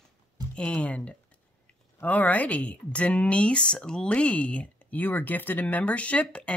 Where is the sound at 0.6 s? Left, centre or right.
Left.